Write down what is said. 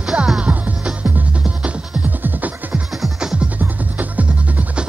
Style.